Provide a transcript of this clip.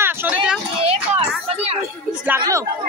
সরে যা। লাগলো।